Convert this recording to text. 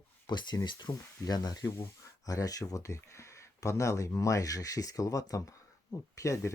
Постійний струм для нагріву гарячої води. Панелей майже 6 кВт, там, ну, 5.